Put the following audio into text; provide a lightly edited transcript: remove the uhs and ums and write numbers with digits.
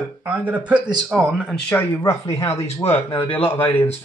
I'm going to put this on and show you roughly how these work. Now there'll be a lot of aliens